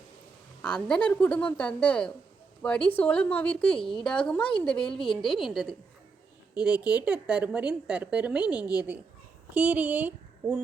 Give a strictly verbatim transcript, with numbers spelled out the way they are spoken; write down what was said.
அந்தணர் குடும்பம் தந்த வடி சோளமாவிற்கு ஈடாகுமா இந்த வேள்வி என்றேன் என்றது. இதை கேட்ட தருமரின் தற்பெருமை நீங்கியது. கீரியே, உன்